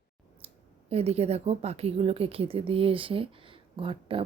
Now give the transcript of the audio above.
এদিকে দেখো পাখিগুলোকে খেতে দিয়ে এসে ঘরটা।